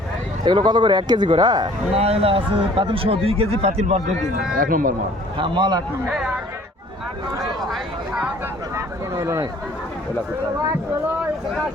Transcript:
এগুলো কত করে? 1 কেজি করে? হ্যাঁ? না, এলা আছে পাতিল সহ 2 কেজি, পাতিল বার 1.5 কেজি। এক নম্বর মাল। হ্যাঁ, মাল এক নম্বর।